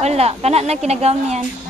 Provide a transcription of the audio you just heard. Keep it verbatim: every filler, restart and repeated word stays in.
Wala, kana na kinagamyan.